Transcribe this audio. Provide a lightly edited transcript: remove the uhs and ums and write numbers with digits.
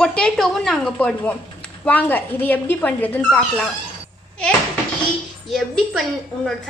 பொட்டேட்டோவும் நாங்கள் போடுவோம். வாங்க இது எப்படி பண்ணுறதுன்னு பார்க்கலாம். ஏ குட்டி, எப்படி உன்னோட.